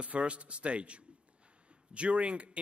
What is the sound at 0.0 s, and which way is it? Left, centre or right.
A man's voice, right.